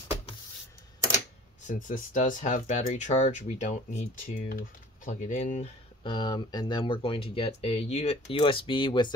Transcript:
Since this does have battery charge, we don't need to plug it in. And then we're going to get a USB with